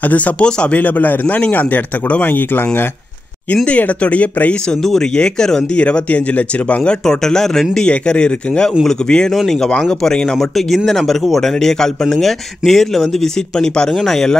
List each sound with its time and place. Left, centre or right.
0.1 s speech: left
0.7 s a man's voice: left
3.6 s speech: left
5.1 s speech: centre
6.9 s speech: centre
9.3 s speech: centre
9.8 s speech: centre